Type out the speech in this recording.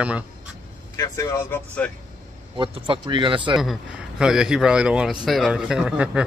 Camera. Can't say what I was about to say. What the fuck were you going to say? Oh yeah, he probably don't want to say it on camera.